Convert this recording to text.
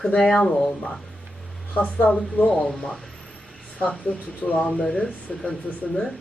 Kınayan olmak, hastalıklı olmak, saklı tutulanların sıkıntısını.